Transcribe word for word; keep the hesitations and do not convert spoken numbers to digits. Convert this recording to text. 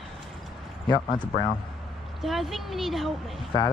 Yep, that's a brown. Dad, I think you need to help me. Fat.